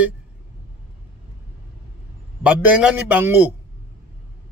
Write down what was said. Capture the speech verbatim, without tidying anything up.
Babengani bango.